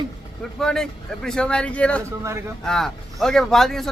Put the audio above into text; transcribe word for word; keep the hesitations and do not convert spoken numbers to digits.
Good morning. எப்படி சுகமா இருக்கீங்களா? சும்மா இருக்கும். ஆ, ஓகே. இப்போ பார்த்தீங்கன்னா.